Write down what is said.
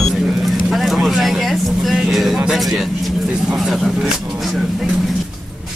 Ale w ogóle jest? Będzie. To jest sąsiada.